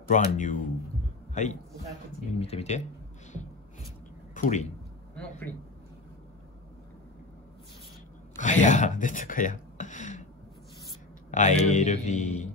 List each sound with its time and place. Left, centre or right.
0.1 s a man's voice: left
4.3 s speech: left
5.1 s speech: centre
8.4 s speech: left
11.2 s speech: left